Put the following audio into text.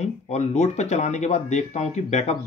और लोड पर चलाने के बाद देखता हूँ कि बैकअप।